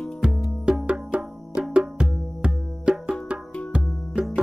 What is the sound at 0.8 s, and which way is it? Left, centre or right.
Music, centre.